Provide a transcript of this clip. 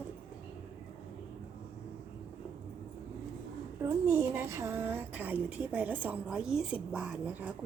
รุ่นนี้นะคะขายอยู่ที่ใบละ 220 บาทนะคะ